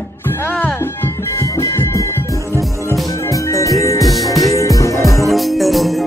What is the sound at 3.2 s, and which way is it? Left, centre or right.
Music, left.